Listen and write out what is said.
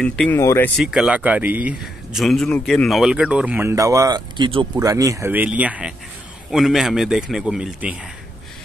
Painting और ऐसी कलाकारी झुंझुनू के नवलगढ़ और मंडावा की जो पुरानी हवेलियां हैं उनमें हमें देखने को मिलती हैं।